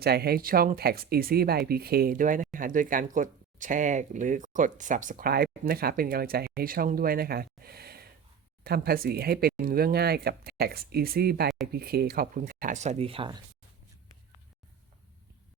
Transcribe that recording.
ใจให้ช่อง Tax Easy by PK ด้วยนะคะ โดยการกดแชร์หรือกด subscribe นะคะ เป็นกำลังใจให้ช่องด้วยนะคะ ทำภาษีให้เป็นเรื่องง่ายกับ Tax Easy by PK ขอบคุณค่ะ สวัสดีค่ะ